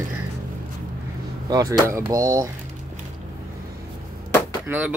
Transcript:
What else we got? A ball. Another ball.